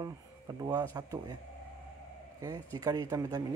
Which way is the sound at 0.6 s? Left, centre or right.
Centre.